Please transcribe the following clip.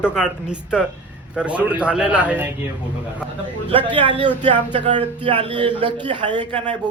Photo काढ निसत तर shoot झालेला आहे. लकी आली होती आमच्याकडे, ती आली. लकी आहे का नाही?